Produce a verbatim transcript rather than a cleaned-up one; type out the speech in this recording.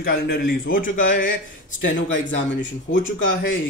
Calendar release हो चुका है, स्टेनो का एग्जामिनेशन हो चुका है।